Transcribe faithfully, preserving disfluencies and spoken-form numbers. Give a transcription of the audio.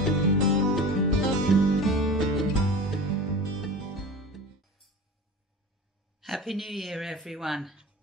Happy New Year, everyone.